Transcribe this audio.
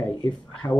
If, however,